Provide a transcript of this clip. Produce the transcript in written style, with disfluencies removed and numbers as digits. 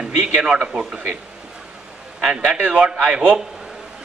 We cannot afford to fail. And that is what I hope.